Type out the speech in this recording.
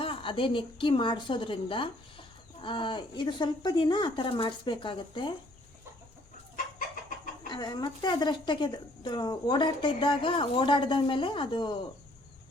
ಅದೇ ನೆಕ್ಕಿ ಮಾಡಿಸೋದ್ರಿಂದ ಇದು ಸ್ವಲ್ಪ ದಿನ ಆ ಥರ ಮಾಡಿಸ್ಬೇಕಾಗತ್ತೆ. ಮತ್ತು ಅದರಷ್ಟಕ್ಕೆ ಓಡಾಡ್ತಾ ಇದ್ದಾಗ, ಓಡಾಡಿದ ಮೇಲೆ ಅದು.